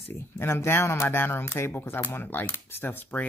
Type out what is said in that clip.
See, and I'm down on my dining room table because I wanted like stuff spread.